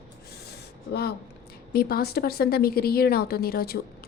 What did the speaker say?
Wow, మీ past పర్సన్తో మీకు reunion అవుతుంది ఈరోజు.